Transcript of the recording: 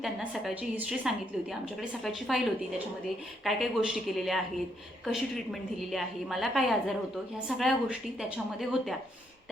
त्यांना सकाळची हिस्ट्री सांगितली होती. आमच्याकडे सकाळची फाईल होती, त्याच्यामध्ये काय काय गोष्टी केलेल्या आहेत, कशी ट्रीटमेंट दिलेली आहे, मला काय आजार होतो, ह्या सगळ्या गोष्टी त्याच्यामध्ये होत्या.